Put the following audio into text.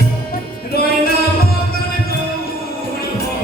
রয় না মদন গৌর।